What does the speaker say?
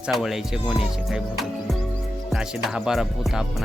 चावळ्याचे गोण्याचे काही भूत तुम्ही. तर असे 10-12 भूत आपण.